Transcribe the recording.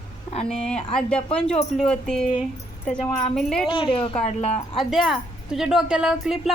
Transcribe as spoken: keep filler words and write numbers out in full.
आणि आद्या पण झोपली होती, त्याच्यामुळे आम्ही लेट व्हिडिओ काढला. आद्या, तुझ्या डोक्याला क्लिप.